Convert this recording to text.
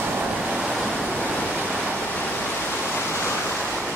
(no speech)